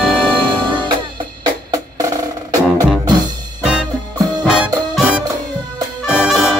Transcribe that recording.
(no speech)